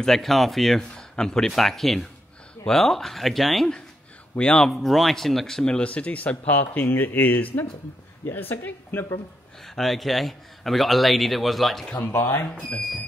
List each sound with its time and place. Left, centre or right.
0.0 s speech: centre
4.4 s speech: centre
5.8 s a woman's voice: left
9.8 s speech: centre
12.0 s a woman's voice: left